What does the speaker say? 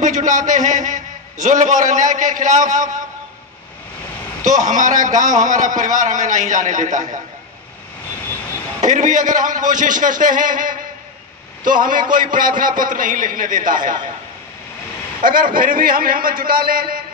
भी जुटाते हैं जुल्म और अन्याय के खिलाफ, तो हमारा गांव, हमारा परिवार हमें नहीं जाने देता है। फिर भी अगर हम कोशिश करते हैं तो हमें कोई प्रार्थना पत्र नहीं लिखने देता है। अगर फिर भी हम हिम्मत जुटा लें।